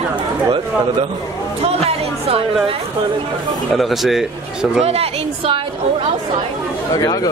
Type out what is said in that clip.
What? Ano daw? Toilet inside. Toilet. Ano kasi sobrang Toilet inside or outside. Okay, I'll go.